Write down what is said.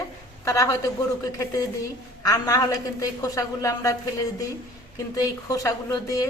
তারা হয়তো গরুকে খেতে দিই, আর না হলে কিন্তু এই খোসাগুলো আমরা ফেলে দিই। কিন্তু এই খোসাগুলো দিয়ে